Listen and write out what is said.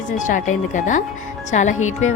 Season start అయింది కదా, చాలా హీట్ వేవ్.